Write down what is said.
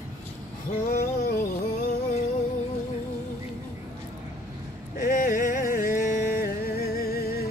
Oh, eh.